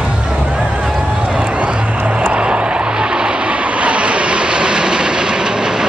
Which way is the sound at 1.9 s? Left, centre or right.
Right.